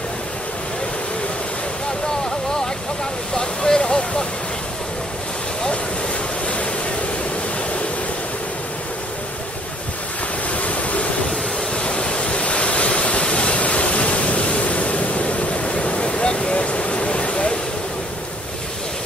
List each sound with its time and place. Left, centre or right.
3.3 s vehicle: centre
10.5 s waves: left
11.2 s waves: left